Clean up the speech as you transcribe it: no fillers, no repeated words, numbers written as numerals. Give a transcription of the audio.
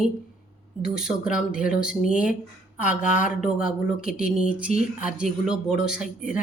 200 গ্রাম ঢেঁড়স নিয়ে আগার ডগাগুলো কেটে নিয়েছি, আর যেগুলো বড় সাইজের।